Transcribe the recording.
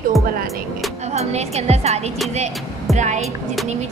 Dough बना लेंगे। अब हमने इसके अंदर सारी चीज़ें ड्राई जितनी भी।